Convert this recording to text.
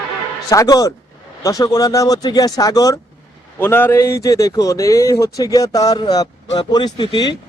সাগর। দর্শক, ওনার নাম হচ্ছে গিয়া সাগর। ওনার এই যে দেখুন, এই হচ্ছে গিয়া তার পরিস্থিতি।